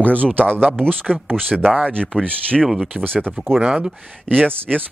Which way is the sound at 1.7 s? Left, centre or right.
Right.